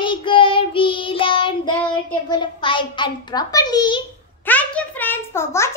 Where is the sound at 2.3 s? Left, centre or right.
Centre.